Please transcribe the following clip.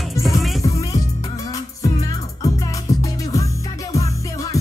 Zoom in, zoom in, zoom out. Okay, baby, 확 가게 확대 확.